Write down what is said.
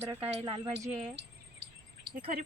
अद्रक आहे, लाल भाजी आहे. हे खरी.